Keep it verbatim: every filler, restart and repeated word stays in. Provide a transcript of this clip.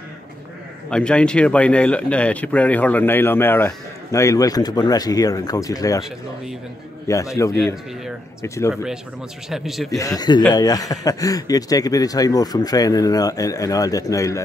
I'm joined here by Niall, uh, Tipperary hurler Niall O'Meara. Niall, welcome to Bunratty here in County Clare. It's a lovely evening. Yeah, it's lovely evening. yeah, To be here. It's, It's a lovely preparation for the Munster Championship. Yeah, yeah, yeah. You had to take a bit of time out from training and, uh, and, and all that, Niall.